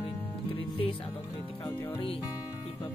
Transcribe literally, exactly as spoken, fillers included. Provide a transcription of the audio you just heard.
kritis atau critical theory. Di bab